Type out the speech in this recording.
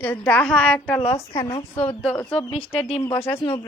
ডাহা একটা লস খানো। 24টা ডিম বসাস।